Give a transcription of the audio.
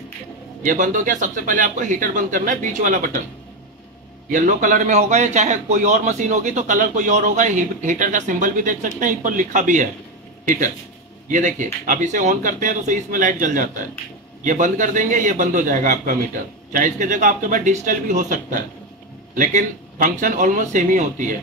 ये बंद हो गया। सबसे पहले आपको हीटर बंद करना है, बीच वाला button yellow colour में होगा, या चाहे कोई और मशीन होगी तो कलर कोई और होगा। हीटर का सिंबल भी देख सकते हैं, इस पर लिखा भी है हीटर। ये देखिए, आप इसे ऑन करते हैं तो इसमें लाइट जल जाता है। ये बंद कर देंगे, ये बंद हो जाएगा आपका मीटर। चाहे इसके जगह आपके पास डिजिटल भी हो सकता है, लेकिन function almost same ही होती है।